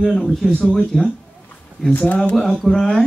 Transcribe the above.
Gochia ase ogochia, Nyasae akorae.